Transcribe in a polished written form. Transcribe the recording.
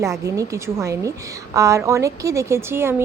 লাগেনি, কিছু হয়নি। আর অনেককেই দেখেছি আমি।